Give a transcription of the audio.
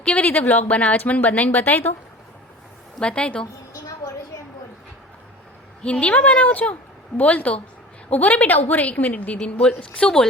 કેવી રીતે વ્લોગ બનાવે છે? મને બનાવીને બતાવી તો, બતાવી તો. હિન્દીમાં બોલું છું એમ બોલ. હિન્દીમાં બનાવું છો? બોલ તો. ઊભો રે બેટા, ઊભો રે એક મિનિટ. દીદીને બોલ, શું બોલ?